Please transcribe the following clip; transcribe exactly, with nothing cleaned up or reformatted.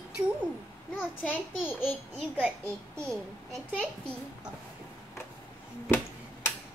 Two. No, twenty. Eight. You got eighteen. And twenty. Oh.